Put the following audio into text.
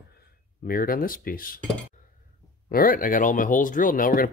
Mirrored on this piece. All right, I got all my holes drilled. Now we're going to